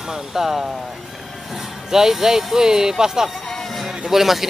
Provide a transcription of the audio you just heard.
Mantap. Zaid, Zaid, wih, pasta. Ini boleh masukin.